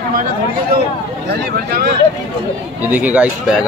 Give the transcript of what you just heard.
ये देखिए guys bag.